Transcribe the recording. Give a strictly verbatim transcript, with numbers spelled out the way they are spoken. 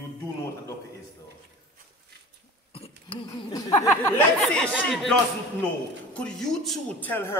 You do know what a duppy is, though. Let's say she doesn't know. Could you two tell her?